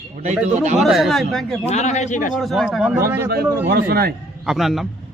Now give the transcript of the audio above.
ওটাই তো। কোনো ভরসা নাই ব্যাংকে, বন্ধন ব্যাংকে কোনো ভরসা নাই টাকা। বন্ধন ব্যাংকে কোনো ভরসা নাই। আপনার নাম?